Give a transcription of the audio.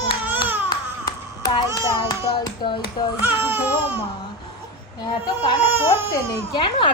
তাই তাই তাই তাই তাই। ও মা, এত কান্না করতে নেই কেন?